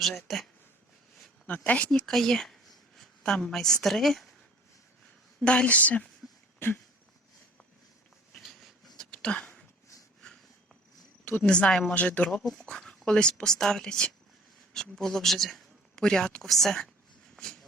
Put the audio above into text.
Жити. Ну, техніка є, там майстри далі. Тобто тут, не знаю, може, дорогу колись поставлять, щоб було вже в порядку все.